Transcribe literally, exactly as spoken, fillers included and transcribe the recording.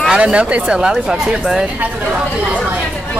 I don't know if they sell lollipops here, bud.